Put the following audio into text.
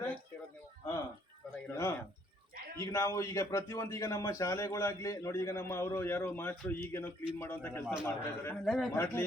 ಹಾ. ಈಗ ನಾವು ಈಗ ಪ್ರತಿಯೊಂದು ಈಗ ನಮ್ಮ ಶಾಲೆಗಳಾಗ್ಲಿ ನೋಡಿ, ಈಗ ನಮ್ಮ ಅವರು ಯಾರೋ ಮಾಸ್ಟರ್ ಈಗೇನೋ ಕ್ಲೀನ್ ಮಾಡುವಂತ ಕೆಲಸ ಮಾಡ್ತಾ ಇದಾರೆ, ಮಾಡ್ಲಿ.